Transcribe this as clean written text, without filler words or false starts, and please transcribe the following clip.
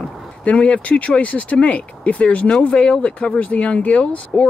Then we have two choices to make. If there's no veil that covers the young gills, or